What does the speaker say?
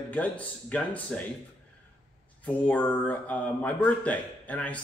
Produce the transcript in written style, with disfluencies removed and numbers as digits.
Gun safe for my birthday. And I